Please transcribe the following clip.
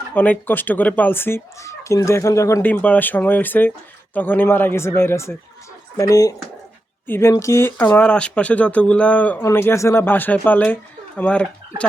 অনেক কষ্ট করে পালছি, কিন্তু এখন যখন ডিম পাড়ার সময় হয়েছে তখনই মারা গেছে ভাইরাসে। মানে ইভেন কি আমার আশপাশে যতগুলা অনেকে আছে না বাসায় পালে, আমার।